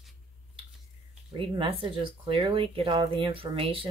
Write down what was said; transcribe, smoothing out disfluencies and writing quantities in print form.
Read messages clearly, get all the information.